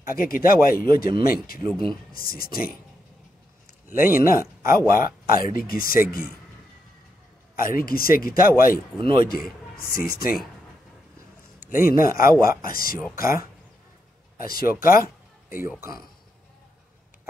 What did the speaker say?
Àkekèé táwa yìí yóò jẹ́ 16, 16. Lẹ́yìn náà á wá àrígiṣẹ́gi. Àrígiṣẹ́gi táwa yìí òun náà jẹ́ 16. Lẹ́yìn náà á wá àṣìọ̀ká. Àṣìọ̀ká ẹyọ̀kan.